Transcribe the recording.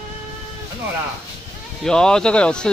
很好啦。有这个有刺。